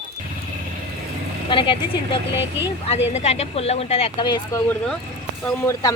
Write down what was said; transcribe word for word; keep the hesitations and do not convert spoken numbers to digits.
మనకైతే చింతొక్కులేకి అది ఎందుకంటే పుల్లగా ఉంటుంది, ఎక్కువ వేసుకోకూడదు. ఒక మూడు.